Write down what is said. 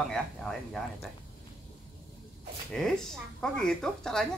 Ya, yang lain jangan ya, Teh. Is, kok gitu caranya?